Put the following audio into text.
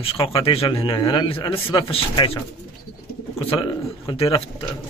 مشقوقه déjà لهنايا. أنا السبب فاش شقيتها، كنت دايرها.